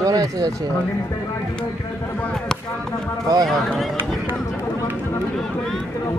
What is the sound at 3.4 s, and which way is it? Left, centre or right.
Speech, centre.